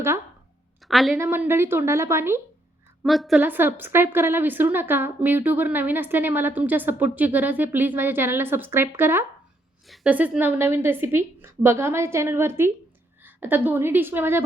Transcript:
बघा, आले ना मंडळी तोंडाला पाणी? मग चला, सबस्क्राईब करायला विसरू नका. मी यूट्यूबवर नवीन असल्याने मला तुमच्या सपोर्टची गरज आहे. प्लीज माझ्या चॅनलला सबस्क्राईब करा. तसेच नवनवीन रेसिपी बघा माझ्या चॅनलवरती. आता दोन्ही डिश मी माझ्या.